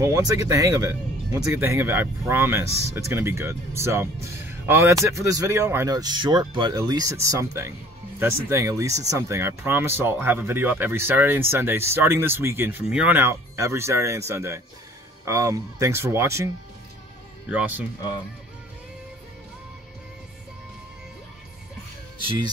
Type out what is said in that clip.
But once I get the hang of it, I promise it's gonna be good. So that's it for this video. I know it's short, but at least it's something. That's the thing, at least it's something. I promise I'll have a video up every Saturday and Sunday, starting this weekend from here on out, every Saturday and Sunday. Thanks for watching. You're awesome. She's